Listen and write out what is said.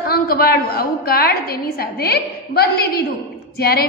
અંકવાળું આવું કાર્ડ તેની સાથે બદલી દીધું. જ્યારે